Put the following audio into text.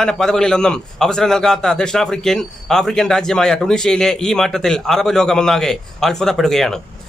പദവികളിലൊന്നും അവസരം നൽകാത്ത ദക്ഷിണാഫ്രിക്കൻ രാജ്യമായ ടുണീഷ്യയിലെ ഈ മാറ്റത്തിൽ അറബ് ലോകമൊന്നാകെ അത്ഭുതപ്പെടുകയാണ്.